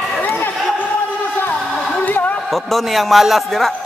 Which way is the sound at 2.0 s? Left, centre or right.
Left.